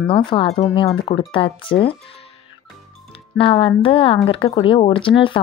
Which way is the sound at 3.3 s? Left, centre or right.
Left.